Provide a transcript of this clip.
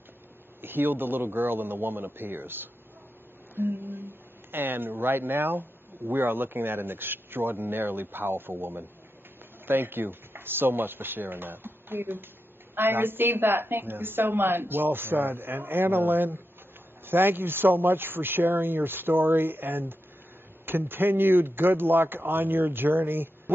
Healed the little girl and the woman appears. And right now, we are looking at an extraordinarily powerful woman. Thank you so much for sharing that. Thank you. I received that. Thank you so much. Well said. And AnnaLynne, thank you so much for sharing your story and continued good luck on your journey.